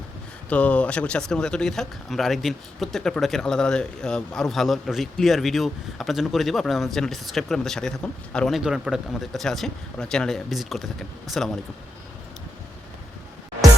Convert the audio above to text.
তো আশা করছি আজকের মতো এতটুকুই থাক। আমরা আরেকদিন প্রত্যেকটা প্রোডাক্টের আলাদা আলাদা আরও ভালো ক্লিয়ার ভিডিও আপনার জন্য করে দেবো। আপনারা আমাদের চ্যানেলটি সাবস্ক্রাইব করে আমাদের সাথে থাকুন। আর অনেক ধরনের প্রোডাক্ট আমাদের কাছে আছে, আপনার চ্যানেলে ভিজিট করতে থাকেন। আসসালামু আলাইকুম।